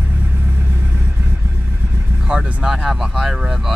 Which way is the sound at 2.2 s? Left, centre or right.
Centre.